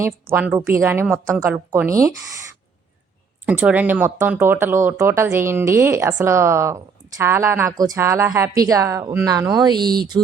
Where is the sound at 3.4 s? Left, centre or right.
Centre.